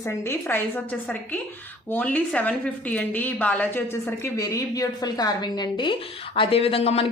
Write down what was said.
అండి. ప్రైస్ వచ్చేసరికి ఓన్లీ 750 అండి. ఈ బాలాజీ వచ్చేసరికి very beautiful carving అండి. అదేవిధంగా మనకి.